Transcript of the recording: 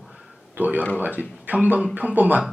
또 여러 가지 평범한.